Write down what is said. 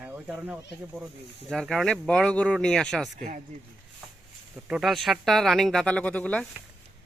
ওই কারণে ওর থেকে বড় দিয়ে দিচ্ছি। যার কারণে বড় গরু নিয়ে আসা আজকে। হ্যাঁ, জি জি। তো টোটাল 60টা রানিং দাঁতালো কতগুলা?